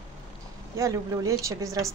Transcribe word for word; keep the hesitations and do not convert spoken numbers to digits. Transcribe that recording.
Я люблю лечо без.